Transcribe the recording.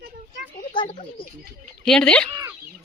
ఏంటిది?